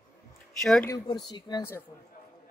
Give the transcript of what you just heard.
Shirt के ऊपर sequence है फुल।